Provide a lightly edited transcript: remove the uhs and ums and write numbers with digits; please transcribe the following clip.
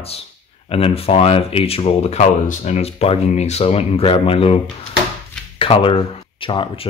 And then 5 each of all the colors, and it was bugging me, so I went and grabbed my little color chart, which